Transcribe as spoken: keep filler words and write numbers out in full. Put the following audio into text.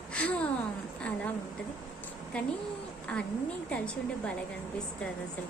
అలా ఉంటుంది. కానీ అన్నీ తలుచుకుంటే భలే కనిపిస్తుంది అసలు.